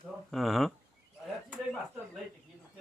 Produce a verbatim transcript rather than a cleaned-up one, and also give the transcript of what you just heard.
Aham. Uhum. Já tirei bastante leite aqui.